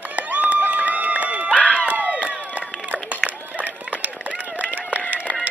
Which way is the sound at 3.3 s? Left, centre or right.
Right.